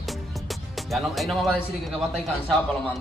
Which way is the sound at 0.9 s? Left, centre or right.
Centre.